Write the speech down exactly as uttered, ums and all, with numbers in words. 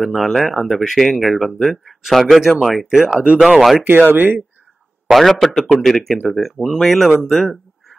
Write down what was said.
அதனால அந்த விஷயங்கள் வந்து சகஜமாயிட்டு அதுதான் வாழ்க்கையாவே வாழப்பட்டு கொண்டிருக்கின்றது. உண்மையில வந்து.